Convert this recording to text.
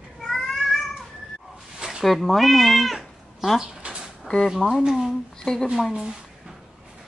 Good morning. Huh? Good morning. Say good morning.